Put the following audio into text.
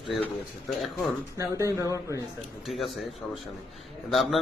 স্প্রেও দিয়েছে। তো এখন না, ওইটা আমি ব্যবহার করিনি স্যার। ঠিক আছে, সমস্যা নেই, কিন্তু আপনার।